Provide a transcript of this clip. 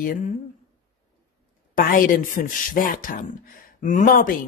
Bei den fünf Schwertern. Mobbing.